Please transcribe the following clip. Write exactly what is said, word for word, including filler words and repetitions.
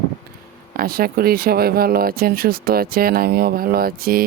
আশা করি সবাই ভালো আছেন, সুস্থ আছেন। আমিও ভালো আছি।